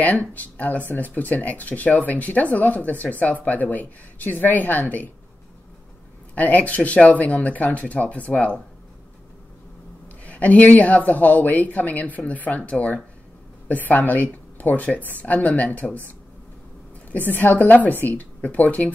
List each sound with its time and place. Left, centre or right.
0.0 s speech: left
6.3 s speech: left
10.2 s speech: left
17.3 s speech: left